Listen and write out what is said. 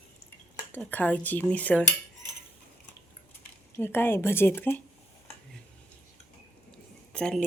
तर खायची मिसळ. हे काय भजी आहेत काय? चालले.